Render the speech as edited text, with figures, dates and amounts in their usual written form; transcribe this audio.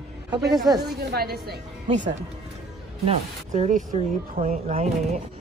How big is this? I'm really gonna buy this thing. Lisa. No. 33.98.